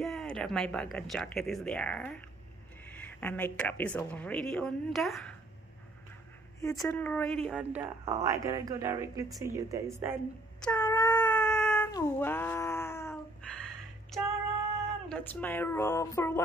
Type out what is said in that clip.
God, my bag and jacket is there. And my cup is already on the... It's already on the... Oh, I gotta go directly to you guys then. Charang! Wow! Charang! That's my room for one.